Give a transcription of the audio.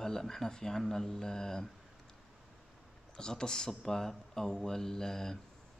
هلا نحن في عنا غطا الصباب أو.